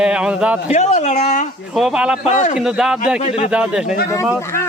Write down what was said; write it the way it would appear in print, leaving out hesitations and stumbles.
আমাদের দাওয়াত সব আলাপ পারস, কিন্তু দাওয়াত দেয়, কিন্তু দাওয়াত দেয় না।